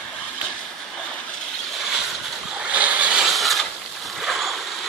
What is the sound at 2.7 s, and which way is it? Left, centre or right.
Vehicle, right.